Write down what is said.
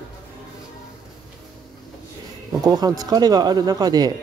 後半疲れがある中で。